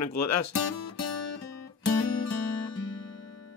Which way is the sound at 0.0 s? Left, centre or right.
Left.